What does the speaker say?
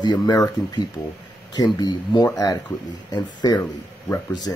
The American people can be more adequately and fairly represented.